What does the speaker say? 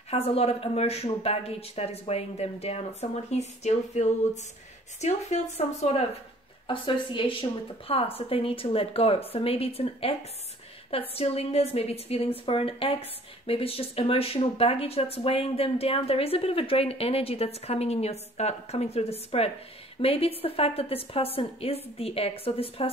has a lot of emotional baggage that is weighing them down, or someone here still feels some sort of association with the past that they need to let go. So maybe it's an ex that still lingers, maybe it's feelings for an ex, maybe it's just emotional baggage that's weighing them down. There is a bit of a drained energy that's coming through the spread. Maybe it's the fact that this person is the ex, or this person